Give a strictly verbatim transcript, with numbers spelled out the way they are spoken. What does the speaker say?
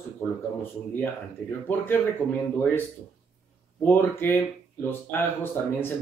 Que colocamos un día anterior. ¿Por qué recomiendo esto? Porque los ajos también se